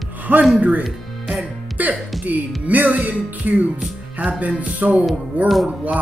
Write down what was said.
150 million cubes have been sold worldwide.